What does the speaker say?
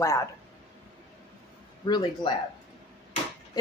Glad. Really glad.